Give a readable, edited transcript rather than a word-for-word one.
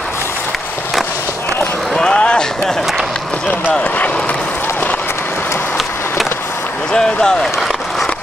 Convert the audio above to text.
Jedziemy dalej. Jedziemy dalej.